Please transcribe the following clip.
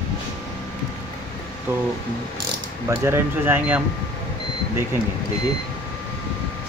तो buzzer and से जाएंगे हम, देखेंगे। देखिए।